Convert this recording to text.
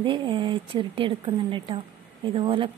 ഇത് ചുരുട്ടിയെടുക്കുന്നുണ്ട് കേട്ടോ. ഇതുപോലെ.